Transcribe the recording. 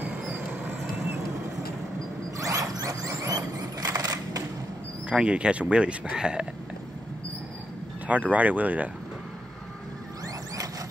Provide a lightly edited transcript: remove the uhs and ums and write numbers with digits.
Trying to get to catch some wheelies, but it's hard to ride a wheelie though.